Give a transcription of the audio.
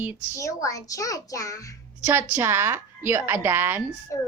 She want cha-cha. Cha-cha, you a dance?